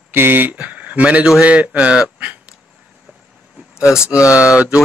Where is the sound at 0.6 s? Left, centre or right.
Right.